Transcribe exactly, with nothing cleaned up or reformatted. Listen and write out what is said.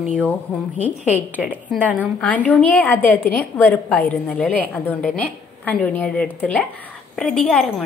Whom he hated. എന്താണ്? ആന്റോണിയെ അദ്ദേഹത്തിന് വെറുപ്പായിരുന്നല്ലോ അല്ലേ? അതുകൊണ്ട് തന്നെ ആന്റോണിയോയുടെ അടുത്തുള്ള പ്രതികാരം.